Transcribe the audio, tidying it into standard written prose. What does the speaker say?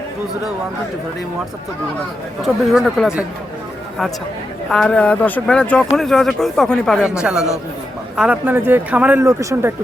201324, এই হোয়াটসঅ্যাপ 24 ঘন্টা। 24 ঘন্টা খোলা থাকবে। আচ্ছা, আর দর্শক ভাইরা যখনই যোগাযোগ করবে তখনই পাবে আপনাকে। ইনশাআল্লাহ যখন পাবে। আর আপনার যে খামারের লোকেশনটা একটু।